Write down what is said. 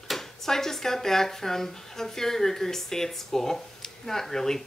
So I just got back from a very rigorous day at school. Not really.